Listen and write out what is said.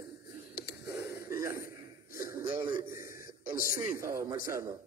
Ia, o le sui. Faaauau mai le saunoaga.